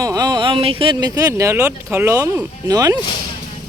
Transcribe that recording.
เอา ไม่ขึ้น ไม่ขึ้น เดี๋ยวรถเขาล้ม นนท์